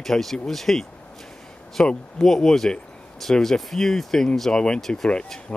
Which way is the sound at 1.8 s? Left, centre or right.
Centre.